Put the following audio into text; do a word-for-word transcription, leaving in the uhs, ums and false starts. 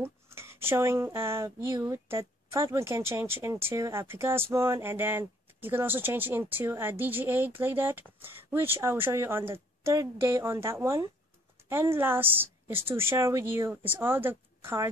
Showing uh, you that Patmon can change into a Pegasmon, and then you can also change into a D G eight like that, which I will show you on the third day on that one. And last is to share with you is all the cards.